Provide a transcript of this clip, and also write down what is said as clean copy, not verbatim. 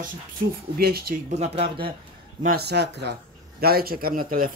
Waszych psów, ubierzcie ich, bo naprawdę masakra. Dalej czekam na telefon.